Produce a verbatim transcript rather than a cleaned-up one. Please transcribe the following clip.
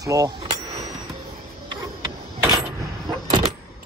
Floor.